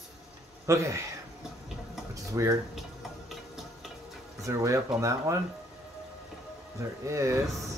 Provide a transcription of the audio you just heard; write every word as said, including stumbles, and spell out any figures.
Okay, which is weird. Is there a way up on that one? There is.